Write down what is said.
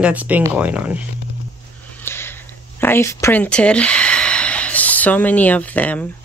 That's been going on. I've printed so many of them.